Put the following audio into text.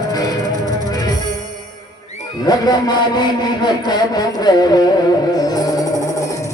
ಲಗ್ನ ಮಾಡಿ ರೊಕ್ಕ ಬಂಗಾರ.